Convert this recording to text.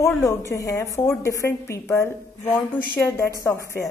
Four लोग जो हैं, four different people want to share that software.